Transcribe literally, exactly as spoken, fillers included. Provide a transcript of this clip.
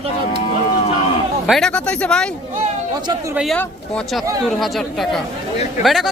ভাইটা কত হয়েছে ভাই? পঁচাত্তর ভাইয়া। পঁচাত্তর হাজার টাকা। ভাইটা কত?